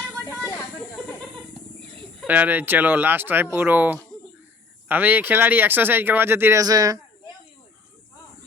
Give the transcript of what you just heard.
અરે ચલો, last try પૂરો. હવે એ ખેલાડી એક્સરસાઇઝ કરવા જતી રહેશે.